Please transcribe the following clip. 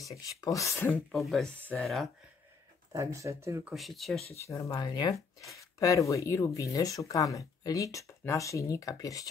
Jest jakiś postęp, bo bez zera. Także tylko się cieszyć normalnie. Perły i rubiny. Szukamy liczb naszyjnika.